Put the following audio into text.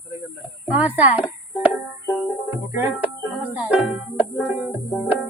আমার স্যার। ওকে। আমার স্যার।